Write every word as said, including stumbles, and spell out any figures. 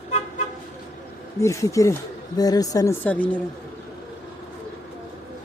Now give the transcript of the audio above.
Bir fikir verirseniz sevinirim.